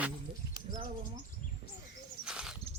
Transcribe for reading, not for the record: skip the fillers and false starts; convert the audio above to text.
இதால போகணுமா?